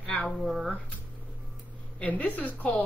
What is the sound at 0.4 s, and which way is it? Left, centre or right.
Speech, centre.